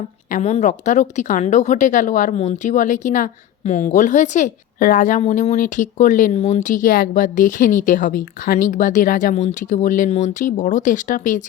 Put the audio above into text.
এমন রক্তারক্তি কাণ্ড ঘটে গেল, আর মন্ত্রী বলে কি না মঙ্গল হয়েছে। রাজা মনে মনে ঠিক করলেন মন্ত্রীকে একবার দেখে নিতে হবে। খানিক বাদে রাজা মন্ত্রীকে বললেন, মন্ত্রী, বড় তেষ্টা পেয়েছে।